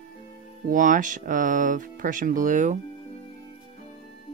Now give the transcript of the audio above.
Wash of Prussian blue.